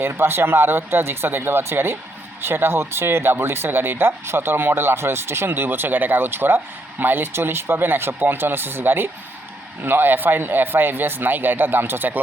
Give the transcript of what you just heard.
এর পাশে আমরা আরও একটা জিক্সার দেখতে পাচ্ছি গাড়ি, সেটা হচ্ছে ডাবল ডিক্সের গাড়ি। এটা 17 মডেল, 18 রেজিস্ট্রেশন, 2 বছর গাড়ি কাগজ করা, মাইলেজ 40 পাবেন, 155 সিসির গাড়ি, এফআই এবিএস নাই। গাড়িটার দাম হচ্ছে 1।